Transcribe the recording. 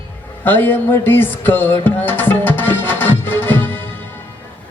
I am disco dancer.